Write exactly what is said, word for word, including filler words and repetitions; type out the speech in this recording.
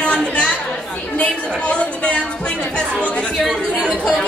On the back, names of all of the bands playing the festival this year, including the Coco.